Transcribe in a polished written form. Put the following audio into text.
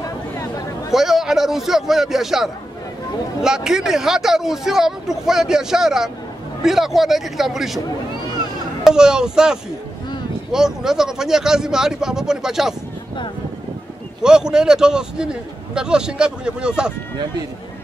Kwa hiyo anaruhusiwa kufanya biashara, lakini hataruhusiwa mtu kufanya biashara bila kuwa na hiki kitambulisho. Tozo ya usafi, wewe unaweza kufanyia kazi mahali ambapo ni pachafu. Kwa hiyo kuna ile tozo sijui mnatoza shilingi ngapi kwenye usafi? 200.